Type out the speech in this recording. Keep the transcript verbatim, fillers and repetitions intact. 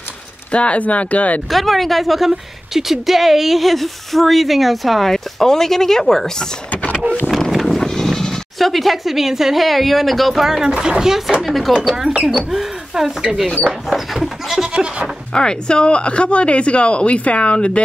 That is not good. Good morning, guys. Welcome to today. It's freezing outside. It's only gonna get worse. Sophie texted me and said, hey, are you in the goat barn? I'm like, yes, I'm in the goat barn. I was still getting dressed. All right, so a couple of days ago, we found this.